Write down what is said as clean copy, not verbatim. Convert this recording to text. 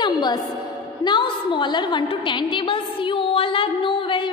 Numbers. Now smaller 1 to 10 tables you all are know very.